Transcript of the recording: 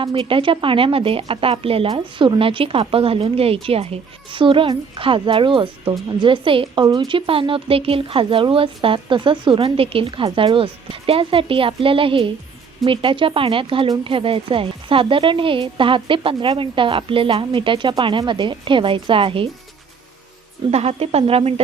मिठाच्या पाण्यामध्ये आता आपल्याला सुरणाची कापं घालून घ्यायची आहे. सुरण खाजाळू असतो, जसे अळूची पानं देखील खाजाळू असतात तसं सुरण देखील खाजाळू असतो. त्यासाठी आपल्याला हे मिठाच्या पाण्यात घालून ठेवायचं आहे. साधारण हे 10 ते 15 मिनटं आपल्याला मिठाच्या पाण्यामध्ये ठेवायचं आहे. 10 ते 15 मिनटं.